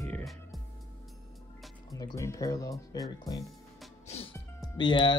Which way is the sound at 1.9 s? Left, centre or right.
Centre.